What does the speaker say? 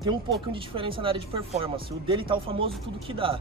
Tem um pouquinho de diferença na área de performance. O dele tá o famoso tudo que dá.